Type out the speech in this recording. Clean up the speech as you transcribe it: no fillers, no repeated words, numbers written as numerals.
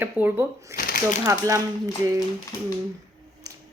পরবো। তো ভাবলাম যে।